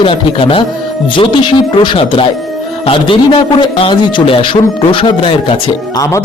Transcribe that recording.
ঠিকানা জ্যোতিষী প্রসাদ রায়। আর দেরি না করে আজই চলে আসুন প্রসাদ রায়ের কাছে। আমাদের।